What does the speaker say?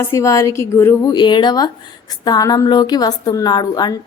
రాశి వారికి గురువు 7వ స్థానంలోకి వస్తున్నాడు.